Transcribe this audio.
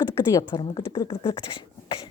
Gıdı gıdı yaparım. Gıdı gıdı gıdı gıdı.